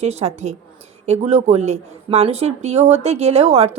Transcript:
সাথে। এগুলো করলে মানুষের প্রিয় হতে গেলেও অর্থ।